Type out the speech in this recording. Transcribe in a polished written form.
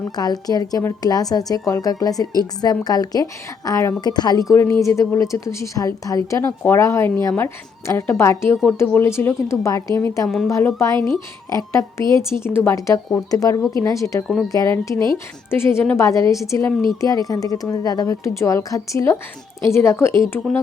কালকে আর কি আমার ক্লাস আছে, কলকা ক্লাসের এক্সাম কালকে, আর আমাকে থালি করে নিয়ে যেতে বলেছে। তো সেই থালিটা না করা হয়নি আমার। আর একটা বাটিও করতে বলেছিল, কিন্তু বাটি আমি তেমন ভালো পাইনি, একটা পেয়েছি কিন্তু বাটিটা করতে পারবো কি না সেটার কোনো গ্যারান্টি নেই। তো সেই জন্য বাজারে এসেছিলাম নিতে। আর এখান থেকে তোমাদের দাদাভাই একটু জল খাচ্ছিলো। এই যে দেখো এইটুকু না।